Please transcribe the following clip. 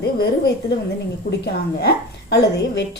வெறும் வயிற்றுல வந்து நீங்கள் குடிக்கலாங்க. அல்லது வெற்று